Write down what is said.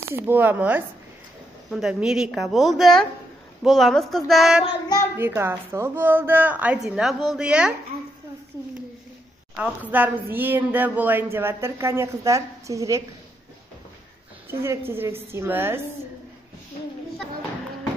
Тез боламыз. Мұнда Мерика болды. Боламыз, қыздар. Бекасыл болды, Адина болды, иә? Ал қыздарымыз енді болайын деп жатыр. Кәне, қыздар, тезірек. Тезірек, тезірек істейміз.